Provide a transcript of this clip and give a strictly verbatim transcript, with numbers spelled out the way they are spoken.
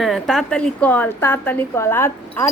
হ্যাঁ, তাড়াতাড়ি কল, তাড়াতাড়ি কল। আর আর।